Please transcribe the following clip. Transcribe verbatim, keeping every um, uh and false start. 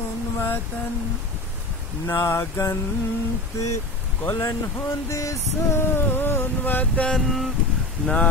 वतन नागंत कोलन हुंद सोन वतन।